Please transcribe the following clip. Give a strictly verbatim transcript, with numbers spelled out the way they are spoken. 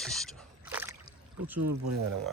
প্রচুর পরিমাণে মাছ।